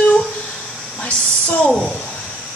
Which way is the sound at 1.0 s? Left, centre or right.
Left.